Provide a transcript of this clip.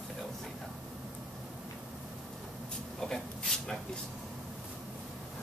L theta. Okay, like this.